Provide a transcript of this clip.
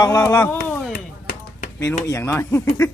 ลอง โอ้ย เมนูเอียงหน่อย